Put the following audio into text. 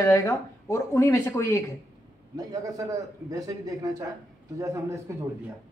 जाएगा और उन्हीं में से कोई एक है। नहीं, अगर सर वैसे भी देखना चाहें तो जैसे हमने इसको जोड़ दिया।